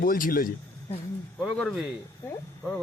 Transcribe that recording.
বলছিল যে কবে করবি? কবে?